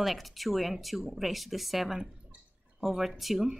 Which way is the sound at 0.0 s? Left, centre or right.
Centre.